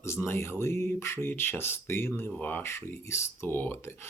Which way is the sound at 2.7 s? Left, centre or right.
Left.